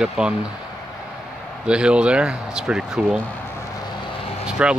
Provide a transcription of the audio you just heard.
Up on the hill there. It's pretty cool. It's probably